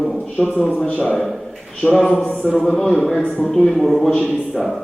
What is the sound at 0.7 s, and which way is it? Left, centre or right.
Speech, left.